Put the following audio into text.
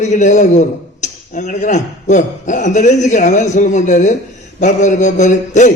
Dialogue வரும். அவன் கிடக்கிறான் ஓ அந்த ரேஞ்சுக்கு அவன் சொல்ல மாட்டார். பாப்பாரு பாப்பாரு, ஏய்.